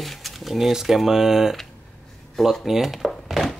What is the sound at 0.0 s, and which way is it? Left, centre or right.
Speech, centre.